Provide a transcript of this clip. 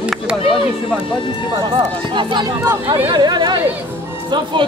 Vas-y Esteban, vas-y Esteban, vas-y Esteban, va. Allez, allez, allez, allez. Sans faute.